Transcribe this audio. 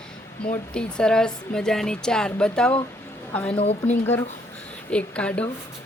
મોટી સરસ મજાની ચાર બતાવો. હવે એનું ઓપનિંગ કરો, એક કાઢો.